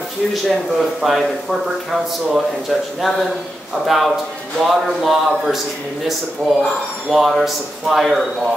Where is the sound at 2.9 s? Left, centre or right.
Centre.